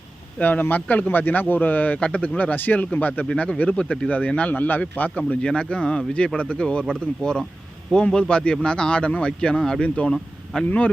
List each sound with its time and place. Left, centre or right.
0.3 s speech: left
3.3 s a man's voice: left
4.4 s speech: left
5.4 s a man's voice: left
5.6 s a man's voice: left
6.8 s a man's voice: centre
9.8 s speech: left
10.1 s speech: centre
10.7 s speech: left